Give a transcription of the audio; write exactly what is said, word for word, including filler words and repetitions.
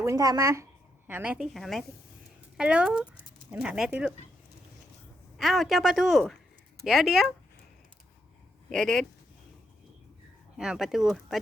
บุญธรรมมาหาแม่สิหาแม่สิ ฮัลโหล มาหาแม่สิลูก อ้าวเจ้าปลาทู เดี๋ยวเดี๋ยว เดี๋ยวเดี๋ยว อ้าวปลาทูปลา